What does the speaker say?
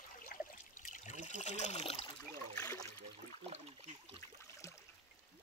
Ну, сколько я не собирал, видно даже, и тоже и чисто.